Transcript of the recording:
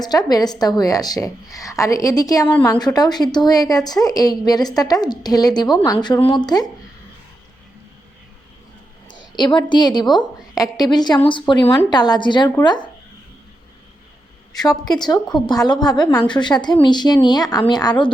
পেঁয়াজটা বেরেস্তা হয়ে আসে। আর এদিকে আমার মাংসটাও সিদ্ধ হয়ে গেছে। এই বেরেস্তাটা ঢেলে দিব মাংসর মধ্যে। এবার দিয়ে দিব 1 টেবিল চামচ পরিমাণ টালা জিরার গুঁড়া। সব কিছু খুব ভালোভাবে মাংসর সাথে মিশিয়ে নিয়ে আমি আরও